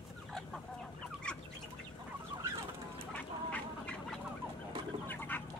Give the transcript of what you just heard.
(no speech)